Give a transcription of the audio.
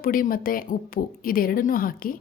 ಪುಡಿ ಮತ್ತು ಉಪ್ಪು ಇದೆರಡನ್ನೂ ಹಾಕಿ.